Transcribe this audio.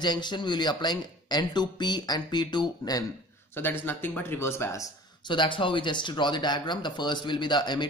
Junction we will be applying N to P and P to N. So that is nothing but reverse bias. So that's how we just draw the diagram. The first will be the emitter.